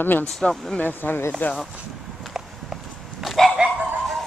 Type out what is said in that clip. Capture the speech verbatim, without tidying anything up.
I mean, I'm stomping the mess out of that dog.